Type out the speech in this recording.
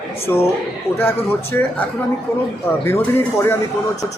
So ওটা এখন হচ্ছে। এখন আমি কোনো বিনোদিনীর পরে আমি কোনো